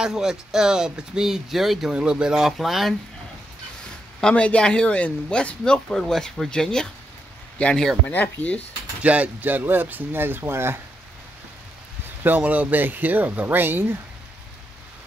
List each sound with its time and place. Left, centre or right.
0.0 s speech: centre
4.2 s speech: centre
8.1 s speech: centre
9.0 s speech: centre
12.2 s speech: right